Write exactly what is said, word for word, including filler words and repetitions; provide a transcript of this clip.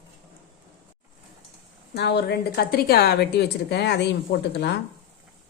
நான் ஒரு ரெண்டு கத்திரிக்காய் வெட்டி வச்சுருக்கேன், அதையும் போட்டுக்கலாம்.